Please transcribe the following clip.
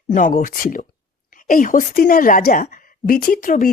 নগর ছিল। এই হস্তিনার রাজা বিচিত্র।